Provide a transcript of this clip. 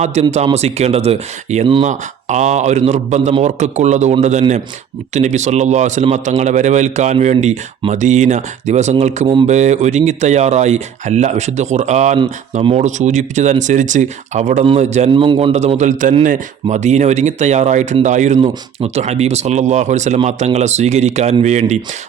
ആദ്യം താമസിക്കേണ്ടത് എന്ന ആ ഒരു നിർബന്ധം അവർക്കൊക്കെയുള്ളത് കൊണ്ട് തന്നെ മുത്തുനബി സല്ലല്ലാഹു അലൈഹി വസല്ലമ തങ്ങളെ വരവേൽക്കാൻ വേണ്ടി മദീന ദിവസങ്ങൾക്ക് മുമ്പേ ഒരുങ്ങി തയ്യാറായി. അല്ല, വിശുദ്ധ ഖുർആൻ നമ്മോട് സൂചിപ്പിച്ചതനുസരിച്ച് അവിടുന്ന് ജന്മം കൊണ്ടത് മുതൽ തന്നെ മദീന ഒരുങ്ങി തയ്യാറായിട്ടുണ്ടായിരുന്നു മുത്തു ഹബീബ് സല്ലല്ലാഹു അലൈഹി വസല്ലമ തങ്ങളെ സ്വീകരിക്കാൻ വേണ്ടി.